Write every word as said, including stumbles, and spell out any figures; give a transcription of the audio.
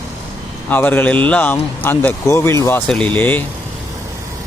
அவர்களெல்லாம் அந்த கோவில் வாசலிலே.